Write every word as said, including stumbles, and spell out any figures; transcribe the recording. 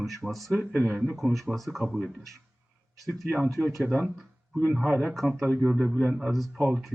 Konuşması en önemli konuşması kabul edilir. Pisidia Antiokia'dan bugün hala kanıtları görülebilen Aziz Paul.